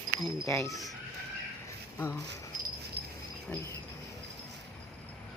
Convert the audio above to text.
Ayan guys. Oh. Ay.